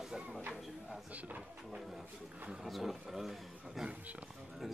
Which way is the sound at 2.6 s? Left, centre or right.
Centre.